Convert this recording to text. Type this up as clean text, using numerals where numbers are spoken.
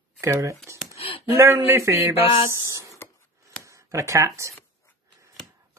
Golett. Lonely Phoebus. Got a cat.